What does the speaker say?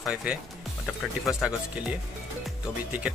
5 है, मतलब 31 अगस्त के लिए। तो अभी टिकट।